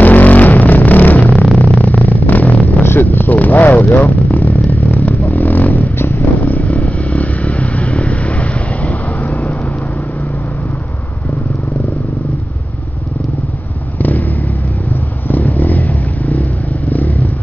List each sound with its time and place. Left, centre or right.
0.0 s vehicle: left
1.6 s a sound: left
2.8 s vehicle: left
5.9 s vehicle: left
6.4 s vehicle: left
13.9 s vehicle: left